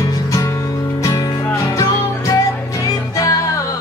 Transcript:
Don't let me down.